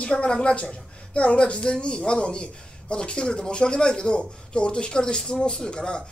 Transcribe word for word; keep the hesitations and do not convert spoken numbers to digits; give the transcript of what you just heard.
時間がなくなっちゃうじゃん。だから俺は事前に和道に、和道来てくれて申し訳ないけど、今日俺と光で質問するから。